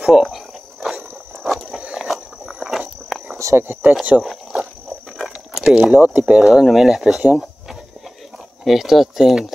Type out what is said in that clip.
O sea que está hecho pelota, y perdónenme la expresión. Esto